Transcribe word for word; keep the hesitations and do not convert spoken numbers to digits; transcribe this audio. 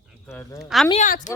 তাহলে আমি আজকে।